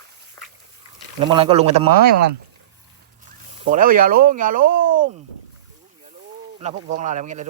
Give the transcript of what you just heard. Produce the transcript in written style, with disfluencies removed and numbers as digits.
แล้วบังรันก็ลงไปทำไมบังรัน บอกแล้วว่าอย่าลง อย่าลง น่าพกฟองลาอะไรบางอย่างเลย